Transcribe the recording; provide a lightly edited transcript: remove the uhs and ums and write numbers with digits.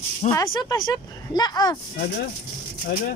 أشوف أشوف. لا. هذا.